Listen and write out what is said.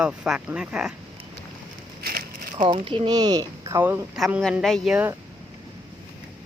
ต่อฝักนะคะ ของที่นี่เขาทำเงินได้เยอะ